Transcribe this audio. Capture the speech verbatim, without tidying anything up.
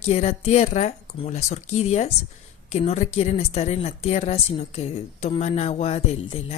Requiera tierra, como las orquídeas, que no requieren estar en la tierra, sino que toman agua del, del